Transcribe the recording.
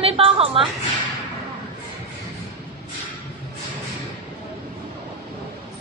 没包好吗？